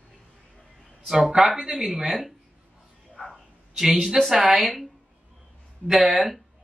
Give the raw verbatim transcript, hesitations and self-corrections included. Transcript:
So copy the minuend, change the sign, then